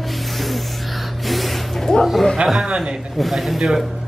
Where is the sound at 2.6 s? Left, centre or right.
Right.